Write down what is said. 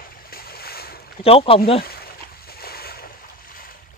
Cái chốt không thôi.